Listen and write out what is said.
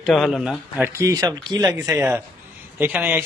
একটা হলো না। আর কি সব কি লাগিছে এখানে?